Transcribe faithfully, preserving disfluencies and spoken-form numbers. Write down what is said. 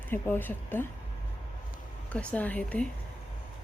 हे पाहू शकता कसं आहे ते.